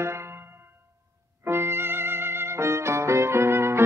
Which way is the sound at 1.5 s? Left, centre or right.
Right.